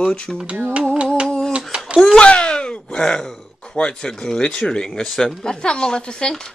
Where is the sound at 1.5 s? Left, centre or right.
Right.